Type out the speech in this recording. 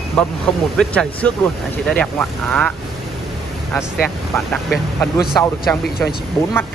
Mâm không một vết chảy xước luôn, anh chị thấy đẹp không ạ? Accent bản đặc biệt. Phần đuôi sau được trang bị cho anh chị 4 mắt.